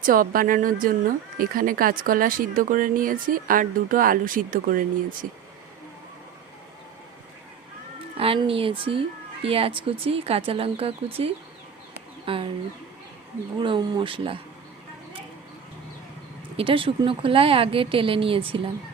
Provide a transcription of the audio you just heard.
Chop বানানোর জন্য এখানে কাঁচকলা সিদ্ধ করে নিয়েছি আর দুটো আলু সিদ্ধ করে নিয়েছি। আর নিয়েছি পেঁয়াজ কুচি, কাঁচা লঙ্কা কুচি আর গুঁড়ো মশলা। এটা শুকনো খোলায় আগে টেলে নিয়েছিলাম।